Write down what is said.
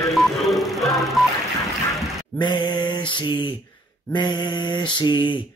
Messi, Messi.